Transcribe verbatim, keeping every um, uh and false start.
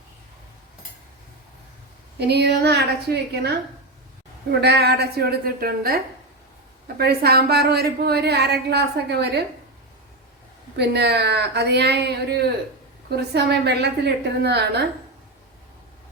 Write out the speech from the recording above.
ഇനി ഇതൊന്ന് അടച്ചു വെക്കണം. ഇവിടെ അടച്ചു കൊടുത്തിട്ടുണ്ട്. അപ്പോൾ സാമ്പാർ പരിപ്പ് ഒരു അര ഗ്ലാസ് ഒക്കെ വരും. പിന്നെ അത് ഞാൻ ഒരു കുറച്ച് സമയം വെള്ളത്തിലിട്ടിരുന്നതാണ്.